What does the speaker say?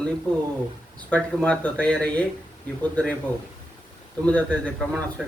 నిప్పు స్ఫటిక మాతో తయారయ్యి ఈ పొద్దు రేపు 9వ తేదీ ప్రమాణ స్వీకారం.